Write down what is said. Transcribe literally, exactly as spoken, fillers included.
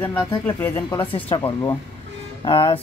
না থাকলে প্রেজেন্ট করার চেষ্টা করব।